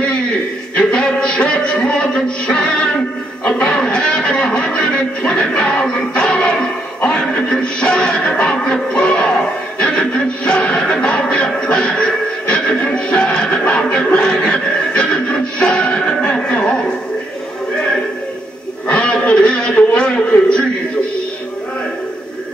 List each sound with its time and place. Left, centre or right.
0.7 s a man's voice: centre
3.4 s music: centre
7.8 s music: centre
10.4 s music: centre
18.9 s radio: centre
19.9 s a sound: centre